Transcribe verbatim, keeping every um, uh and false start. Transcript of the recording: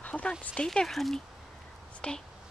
Hold on. Stay there, honey. Stay.